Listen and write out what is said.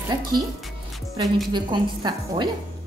Daqui, pra gente ver como que está. Olha!